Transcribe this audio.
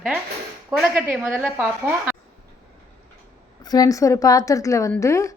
கொழுக்கட்டையை முதல்ல பார்ப்போம். ஃப்ரெண்ட்ஸ், ஒரு பாத்திரத்தில் வந்து.